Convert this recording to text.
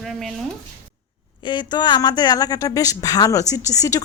Menu. এই তো আমাদের এলাকাটা বেশ ভালো, সিটি।